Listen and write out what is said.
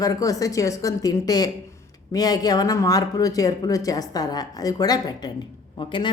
వరకు వస్తే చేసుకొని తింటే మీకు ఏమైనా మార్పులు చేర్పులు చేస్తారా, అది కూడా పెట్టండి. ఓకేనా?